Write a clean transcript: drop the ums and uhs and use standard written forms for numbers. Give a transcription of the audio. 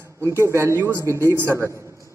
उनके values, beliefs अलग हैं।